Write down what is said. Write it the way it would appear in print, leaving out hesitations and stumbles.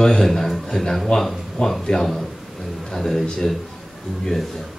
会很难很难忘掉他的一些音乐这样。